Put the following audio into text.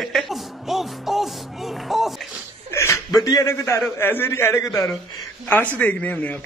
भट्टी ऐनक उतारो, ऐसे नहीं, ऐनक उतारो, आंसू देखने हमने।